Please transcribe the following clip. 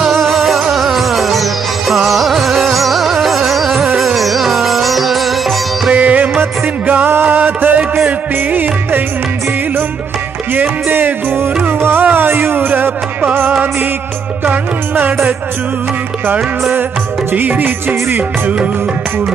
പ്രേമത്തിൻ ഗാഥകൾ തീർത്തെങ്കിലും എന്റെ ഗുരുവായൂരപ്പ നീ കണ്ണടച്ചു കള്ള ചിരി ചിരിച്ചു.